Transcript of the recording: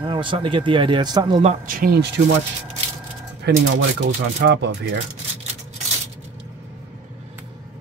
Now we're starting to get the idea. It's starting to not change too much depending on what it goes on top of here.